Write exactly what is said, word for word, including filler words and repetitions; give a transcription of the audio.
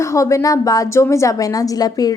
হবে না বা জমে যাবে না জিলাপির।